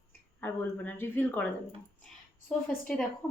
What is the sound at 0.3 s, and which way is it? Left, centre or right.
A woman's voice, left.